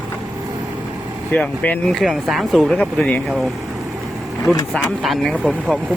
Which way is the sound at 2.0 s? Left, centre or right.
Centre.